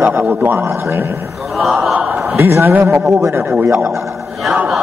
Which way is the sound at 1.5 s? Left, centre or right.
Centre.